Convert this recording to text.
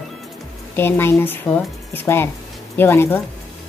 10 minus 4 square, यो भनेको।